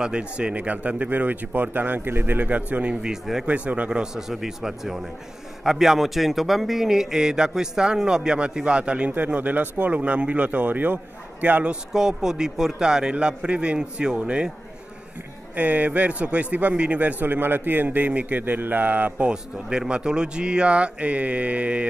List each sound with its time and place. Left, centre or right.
0.0 s a man's voice: centre
3.1 s a man's voice: centre
3.4 s a man's voice: right
4.0 s a man's voice: centre
15.5 s a man's voice: right
19.2 s a man's voice: centre